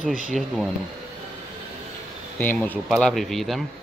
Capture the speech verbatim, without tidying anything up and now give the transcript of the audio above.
Os dias do ano. Temos o Palavra e Vida.